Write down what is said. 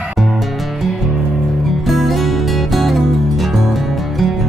(no speech)